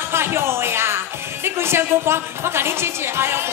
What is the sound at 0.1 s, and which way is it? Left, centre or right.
Speech, right.